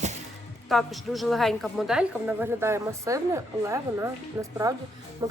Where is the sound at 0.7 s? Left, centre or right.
Centre.